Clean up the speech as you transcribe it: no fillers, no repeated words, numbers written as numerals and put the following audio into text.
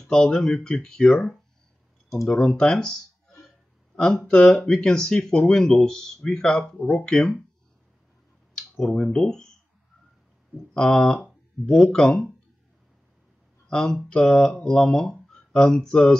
Install them, you click here on the runtimes, and we can see for Windows we have ROCm for Windows, Vulkan, and Llama, and